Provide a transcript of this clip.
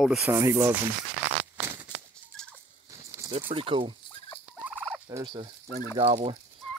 Oldest son, he loves them. They're pretty cool. There's the younger gobbler.